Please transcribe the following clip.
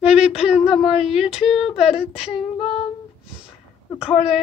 Maybe putting them on YouTube, editing them, recording.